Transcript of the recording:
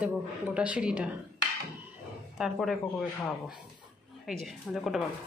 দেবো গোটা সিঁড়িটা, তারপরে কোকোকে খাওয়াবো। এই যে আমাদের কোটো বাবু।